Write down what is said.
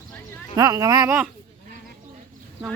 น้องก็มาบ่ น้อง